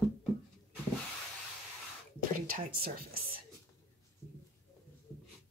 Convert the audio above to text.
Pretty tight surface.